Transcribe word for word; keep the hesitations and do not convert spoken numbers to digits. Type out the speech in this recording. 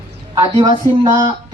आदिवासींना.